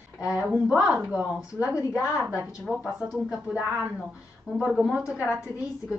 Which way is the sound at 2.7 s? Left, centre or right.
Centre.